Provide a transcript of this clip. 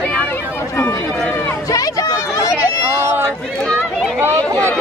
Oh, come on.